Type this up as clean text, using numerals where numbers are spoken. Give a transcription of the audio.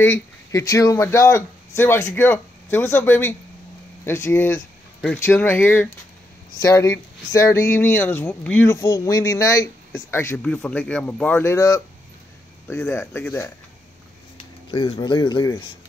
Here chilling with my dog. Say Roxy girl. Say what's up, baby. There she is. We're chilling right here. Saturday evening on this beautiful windy night. It's actually beautiful. Look, I got my bar lit up. Look at that. Look at that. Look at this, bro. Look at this. Look at this.